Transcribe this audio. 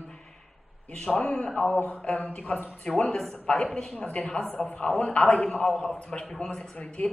schon auch die Konstruktion des Weiblichen, also den Hass auf Frauen, aber eben auch auf zum Beispiel Homosexualität.